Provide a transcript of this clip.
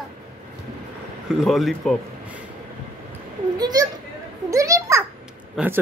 Lollipop. আচ্ছা।